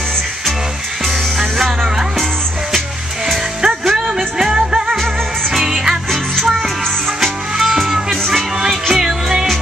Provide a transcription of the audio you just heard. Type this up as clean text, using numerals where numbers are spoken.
A lot of rice. The groom is nervous, he answers twice. It's really killing.